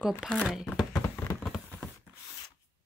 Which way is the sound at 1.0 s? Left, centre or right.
Left.